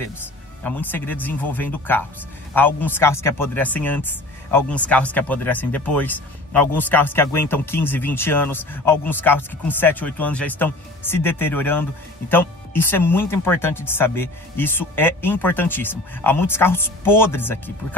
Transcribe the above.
Há muitos segredos envolvendo carros. Há alguns carros que apodrecem antes, alguns carros que apodrecem depois, alguns carros que aguentam 15, 20 anos, alguns carros que com 7, 8 anos já estão se deteriorando. Então, isso é muito importante de saber, isso é importantíssimo. Há muitos carros podres aqui por